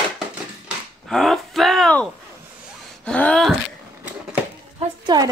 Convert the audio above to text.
I fell. I died.